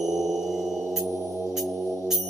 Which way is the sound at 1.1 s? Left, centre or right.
Right.